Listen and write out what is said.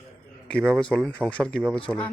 কিভাবে চলেন সংসার, কিভাবে চলে?